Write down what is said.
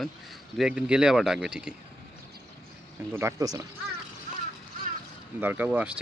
দু একদিন গেলে আবার ডাকবে ঠিকই, কিন্তু ডাকতেছে না। দ্বারকাও আসছে।